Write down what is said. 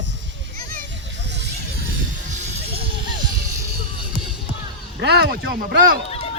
Браво, Тьома, браво!